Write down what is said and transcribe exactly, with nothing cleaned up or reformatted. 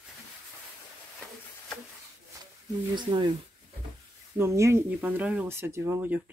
Ну, не знаю. Но мне не понравилось, одевала я в